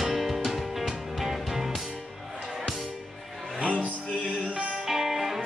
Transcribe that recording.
Upstairs.